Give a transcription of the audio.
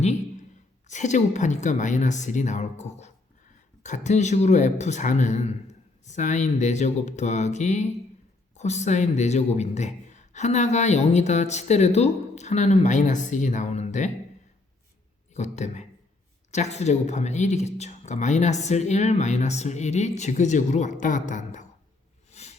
세제곱하니까 마이너스 1이 나올 거고, 같은 식으로 F4는 사인 4제곱 더하기 코사인 4제곱인데 하나가 0이다 치더라도 하나는 마이너스 1이 나오는데 이것 때문에 짝수 제곱하면 1이겠죠. 그러니까 마이너스 1, 마이너스 1이 지그재그로 왔다 갔다 한다고.